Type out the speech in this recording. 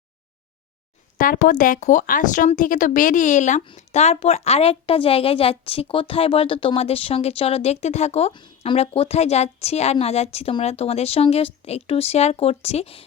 তারপর দেখো আশ্রম থেকে তো বেরিয়ে এলাম, তারপর আরেকটা জায়গায় যাচ্ছি। কোথায় বলতো তোমাদের সঙ্গে চলো দেখতে থাকো আমরা কোথায় যাচ্ছি আর না যাচ্ছি, তোমাদের সঙ্গে একটু শেয়ার করছি।